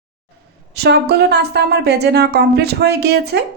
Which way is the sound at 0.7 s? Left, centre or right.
Right.